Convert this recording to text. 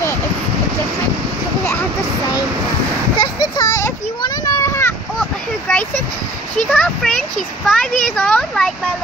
It's different because it has the same. Just to tell you, if you want to know who Grace is, she's our friend. She's 5 years old, like my